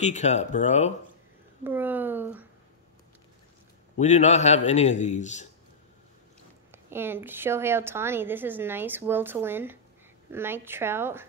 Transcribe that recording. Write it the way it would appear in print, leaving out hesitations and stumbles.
Cut, bro. Bro. We do not have any of these. And Shohei Ohtani, this is nice. Will to win. Mike Trout.